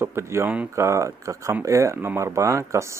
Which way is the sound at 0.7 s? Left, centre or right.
Right.